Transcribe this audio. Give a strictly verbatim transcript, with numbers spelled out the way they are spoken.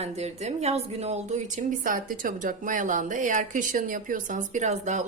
Dinlendirdim. Yaz günü olduğu için bir saatte çabucak mayalandı. Eğer kışın yapıyorsanız biraz daha